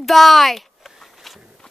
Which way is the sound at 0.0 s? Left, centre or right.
Centre.